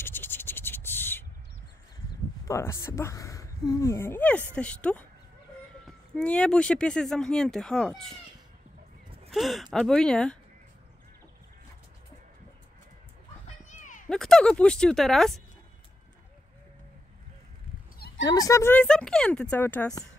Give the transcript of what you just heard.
Polas chyba. Nie, jesteś tu. Nie bój się, pies jest zamknięty, chodź. Albo i nie. No kto go puścił teraz? Ja myślałam, że jest zamknięty cały czas.